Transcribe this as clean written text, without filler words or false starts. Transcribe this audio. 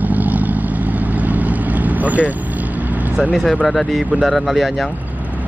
Oke, saat ini saya berada di Bundaran Alianyang.